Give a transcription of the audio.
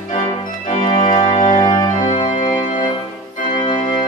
(no speech)